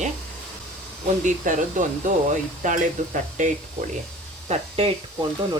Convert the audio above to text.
ಒಂದು ಈ ಥರದ್ದು ಒಂದು ಹಿತ್ತಾಳೆದು ತಟ್ಟೆ ಇಟ್ಕೊಳ್ಳಿ. ತಟ್ಟೆ ಇಟ್ಕೊಂಡು ನೋಡಿ.